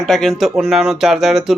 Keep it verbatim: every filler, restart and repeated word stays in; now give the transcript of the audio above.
এটা কিন্তু অন্যান্য চার্জারের।